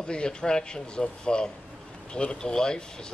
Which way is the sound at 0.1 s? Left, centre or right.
Centre.